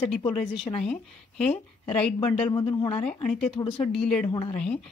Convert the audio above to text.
डिपोलरायझेशन आहे हे राईट बंडलमधून होणार आहे आणि ते थोडंसं डिलेड होणार आहे.